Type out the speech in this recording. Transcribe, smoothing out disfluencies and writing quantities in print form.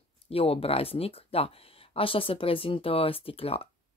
E obraznic, da. Așa se prezintă sticla.